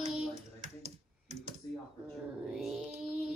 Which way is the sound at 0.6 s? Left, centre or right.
Right.